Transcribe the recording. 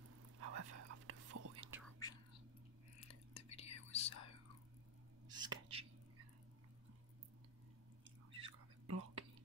However, after four interruptions, the video was so sketchy and I would describe it blocky.